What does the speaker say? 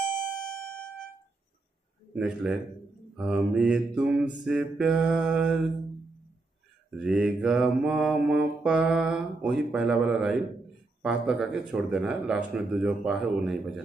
Next line, हमें तुमसे प्यार रे गा मा मा पा, वही पहला वाला लाइन पा तक आके छोड़ देना है, लास्ट में दो जो पा है वो नहीं बजाना।